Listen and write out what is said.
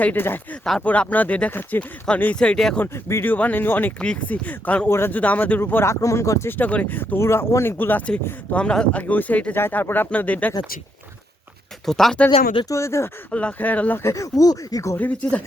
সাইডে যায়, তারপর আপনাদের দেখাচ্ছি। কারণ এই সাইডে এখন ভিডিও বানানো অনেক রিক্সি, কারণ ওরা যদি আমাদের উপর আক্রমণ করার চেষ্টা করে তো ওরা অনেকগুলো আছে। তো আমরা আগে ওই সাইডে যাই, তারপর আপনাদের দেখাচ্ছি। তো তাড়াতাড়ি আমাদের চলে যেতে। আল্লাহ খায়ের, আল্লাহ খায়ের। ও এই ঘরে ভিতরে যায়।